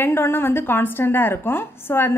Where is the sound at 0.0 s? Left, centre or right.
Left.